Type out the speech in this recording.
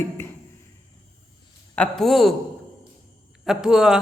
Appu, അപ്പുവോ?